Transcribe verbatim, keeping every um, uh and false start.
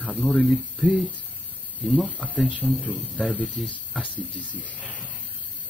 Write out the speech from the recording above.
Have not really paid enough attention to diabetes as a disease.